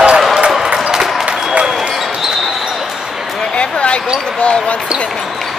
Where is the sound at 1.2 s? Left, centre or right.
Right.